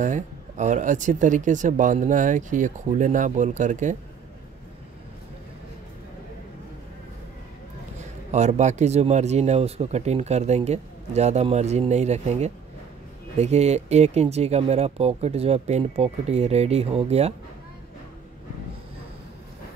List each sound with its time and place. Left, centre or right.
0.0 s speech: right
8.3 s speech: right